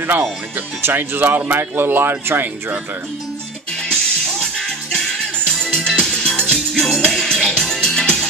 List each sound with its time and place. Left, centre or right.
0.8 s speech: right
3.9 s music: centre